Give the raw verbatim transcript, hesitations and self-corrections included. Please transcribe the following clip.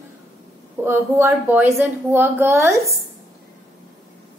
Uh, who are boys and who are girls?